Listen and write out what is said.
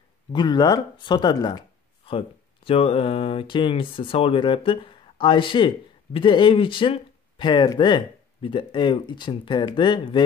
Gullar sotadilar. Xo'p, keyingisi savol beryapti. Ayşe bir de ev için perde, bir de ev için perde ve.